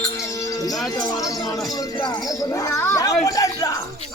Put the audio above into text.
ஏன் பொண்டாட்டிடா?